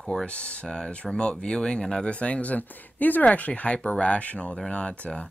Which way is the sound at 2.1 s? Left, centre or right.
Left.